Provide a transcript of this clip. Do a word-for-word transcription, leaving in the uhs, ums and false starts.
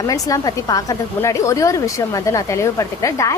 கமெண்ட்ஸ்லாம் பற்றி பார்க்கறதுக்கு முன்னாடி ஒரே ஒரு விஷயம் வந்து நான் தெளிவுபடுத்திக்கிறேன்.